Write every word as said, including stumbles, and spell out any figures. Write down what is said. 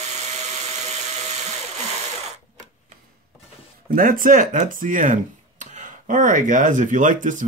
And that's it. That's the end. All right, guys, if you like this